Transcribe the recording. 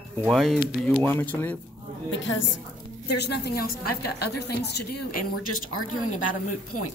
Why do you want me to leave? Because there's nothing else. I've got other things to do, and we're just arguing about a moot point.